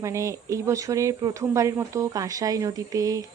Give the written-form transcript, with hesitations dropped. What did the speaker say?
মানে এই বছরের প্রথমবারের মতো কাঁসাই নদীতে।